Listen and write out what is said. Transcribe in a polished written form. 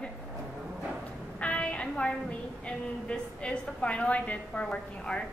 Hi, I'm Hwarim Lee, and this is the final I did for Working Art.